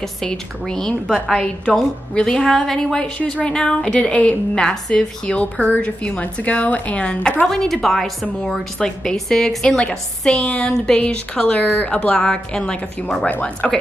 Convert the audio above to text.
a sage green, but I don't really have any white shoes right now. I did a massive heel purge a few months ago and I probably need to buy some more just like basics in like a sand beige color, a black, and like a few more white ones. Okay,